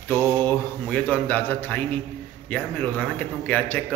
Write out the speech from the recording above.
तो मुझे तो अंदाज़ा था ही नहीं यार, मैं रोज़ाना कहता हूँ कि यार चेक।